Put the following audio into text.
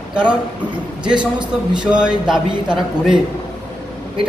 কারণ যে সমস্ত বিষয় দাবি তারা করে, এটা।